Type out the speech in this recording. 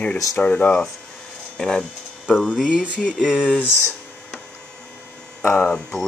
Here to start it off, and I believe he is blue.